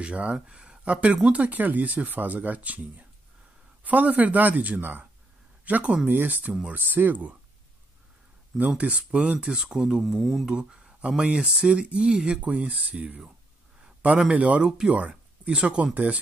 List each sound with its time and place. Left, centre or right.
0.0 s speech: right
5.7 s speech: right
8.5 s speech: right
14.3 s speech: right
14.6 s speech: centre
15.0 s a sound: right
15.5 s speech: centre